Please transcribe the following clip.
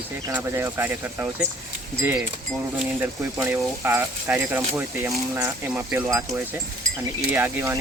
છે, ઘણા બધા એવા કાર્યકર્તાઓ છે જે બોરડોની અંદર કોઈ પણ એવો આ કાર્યક્રમ હોય તો એમાં પેલો હાથ હોય છે અને એ આગેવાની.